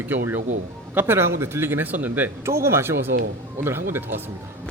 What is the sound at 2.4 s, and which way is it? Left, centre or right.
A man's voice, right.